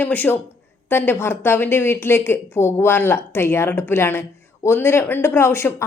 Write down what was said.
നിമിഷവും തന്റെ ഭർത്താവിന്റെ വീട്ടിലേക്ക് പോകുവാനുള്ള തയ്യാറെടുപ്പിലാണ്. ഒന്ന് രണ്ട് പ്രാവശ്യം.